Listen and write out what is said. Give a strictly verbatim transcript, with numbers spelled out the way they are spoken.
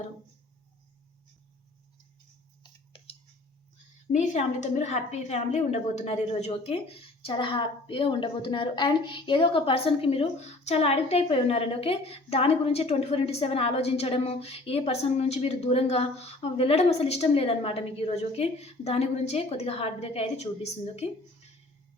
మీ ఫ్యామిలీతో మీరు happy family ఉండబోతున్నారు ఈరోజు. ఓకే, చాలా హ్యాపీగా ఉండబోతున్నారు. అండ్ ఏదో ఒక పర్సన్కి మీరు చాలా అడిక్ట్ అయిపోయి ఉన్నారండి. ఓకే, దాని గురించి twenty four into seven ఆలోచించడము, ఏ పర్సన్ నుంచి మీరు దూరంగా వెళ్ళడం అసలు ఇష్టం లేదనమాట మీకు ఈరోజు. ఓకే, దాని గురించే కొద్దిగా హార్ట్ బ్రేక్ అయితే చూపిస్తుంది. ఓకే.